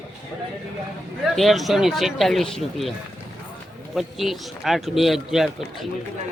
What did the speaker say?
1347 રૂપિયા, 25/8/2025.